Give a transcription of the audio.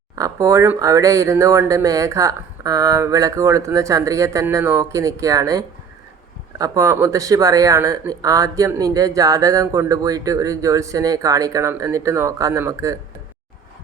അപ്പോഴും അവിടെ ഇരുന്നു കൊണ്ട് മേഘ വിളക്ക് കൊളുത്തുന്ന ചന്ദ്രികയെ തന്നെ നോക്കി നിൽക്കുകയാണ്. അപ്പോൾ മുത്തശ്ശി പറയാണ്, ആദ്യം നിന്റെ ജാതകം കൊണ്ടുപോയിട്ട് ഒരു ജ്യോത്സ്യനെ കാണിക്കണം, എന്നിട്ട് നോക്കാം നമുക്ക്.